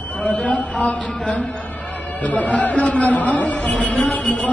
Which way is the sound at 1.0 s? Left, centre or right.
Left.